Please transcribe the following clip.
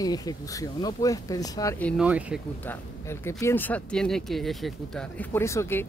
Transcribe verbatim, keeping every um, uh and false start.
En ejecución. No puedes pensar y no ejecutar. El que piensa tiene que ejecutar. Es por eso que